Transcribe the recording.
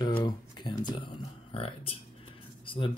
Canzone. All right. So that